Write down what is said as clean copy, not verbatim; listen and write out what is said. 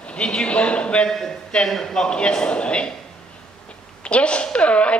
Did you go to bed at 10 o'clock yesterday? Yes, I.